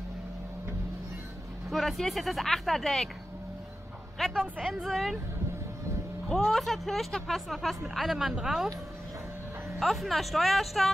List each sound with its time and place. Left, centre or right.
1.7 s speech: centre
4.3 s speech: centre
4.8 s speech: centre
6.2 s speech: centre
9.8 s speech: centre